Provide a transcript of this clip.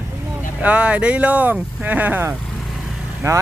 Rồi đi luôn. Rồi.